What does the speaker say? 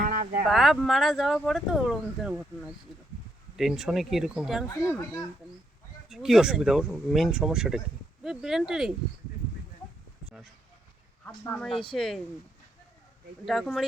বাপ মারা যাওয়ার পরে তো ওর অন্তর ঘটনা ছিল। টেনশনে কি এরকম হয়? টেনশনে মনে হয়। কি অসুবিধা ওর? মেইন সমস্যাটা কি? ব্রেন টেরি এসে ডাকুমারি।